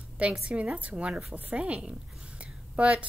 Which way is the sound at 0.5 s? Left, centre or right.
Right.